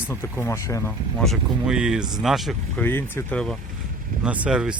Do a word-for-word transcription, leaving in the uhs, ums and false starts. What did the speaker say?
Таку машину. Може, кому і з наших українців треба на сервіс.